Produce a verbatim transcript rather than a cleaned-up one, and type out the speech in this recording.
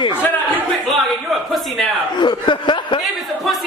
Shut up, you quit vlogging. You're a pussy now. David's a pussy.